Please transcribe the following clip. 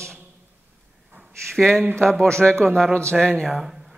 Święta Bożego Narodzenia.